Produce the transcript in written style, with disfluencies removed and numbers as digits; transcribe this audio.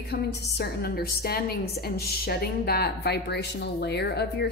Coming to certain understandings and shedding that vibrational layer of